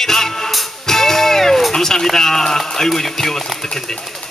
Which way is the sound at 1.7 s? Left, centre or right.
Centre.